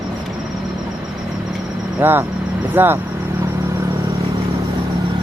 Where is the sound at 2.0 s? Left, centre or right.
Right.